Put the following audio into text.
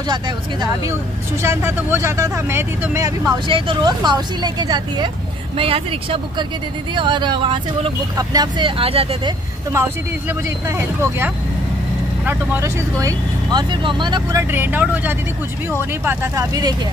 जाता है उसके साथ। अभी सुशांत था तो वो जाता था, मैं थी तो मैं, अभी मौसी आई तो रोज़ मौसी लेके जाती है। मैं यहाँ से रिक्शा बुक करके देती थी और वहाँ से वो लोग बुक अपने आप से आ जाते थे। तो मौसी थी इसलिए मुझे इतना हेल्प हो गया। और tomorrow she is going. और फिर मम्मा ना पूरा ड्रेन आउट हो जाती थी, कुछ भी हो नहीं पाता था। अभी देखिए।